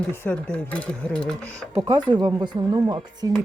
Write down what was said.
79 гривень. Показую вам в основному акційні.